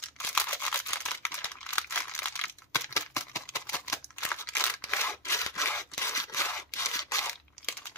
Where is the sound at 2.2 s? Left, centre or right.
Left.